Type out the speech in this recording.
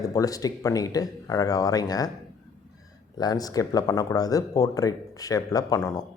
இது போல் ஸ்டிக் பண்ணிக்கிட்டு அழகாக வரைங்க. லேண்ட்ஸ்கேப்பில் பண்ணக்கூடாது, போர்ட்ரேட் ஷேப்பில் பண்ணணும்.